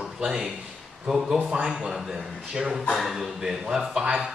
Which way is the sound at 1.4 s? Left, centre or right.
Right.